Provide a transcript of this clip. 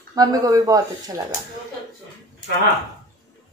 Mummy को भी बहुत अच्छा लगा। कहाँ?